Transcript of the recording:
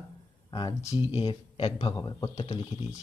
আর GF এক ভাগ হবে, প্রত্যেকটা লিখে দিয়েছি।